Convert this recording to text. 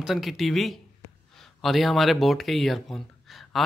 Samsung की TV और ये हमारे बोट के ईयरफोन।